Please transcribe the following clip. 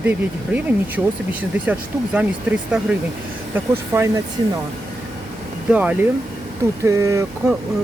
9 гривень, нічого собі, 60 штук замість 300 гривень. Також файна ціна. Далі тут.